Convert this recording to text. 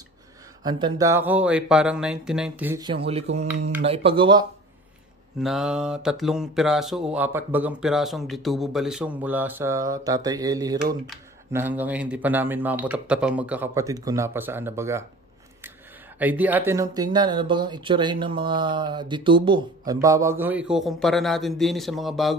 Ang tanda ko ay parang 1996 yung huli kong naipagawa na tatlong piraso o apat bagang pirasong ditubo balisong mula sa Tatay Eli Heron na hanggang ngayon hindi pa namin maputap-tap ang magkakapatid kung napasaan na baga. Ay di atin nung tingnan ano bagang itsurahin ng mga ditubo. Ang babago ikukumpara natin din sa mga bago.